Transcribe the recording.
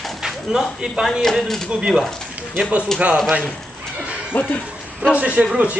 No i pani rytm zgubiła. Nie posłuchała pani. Bo to, proszę się wrócić.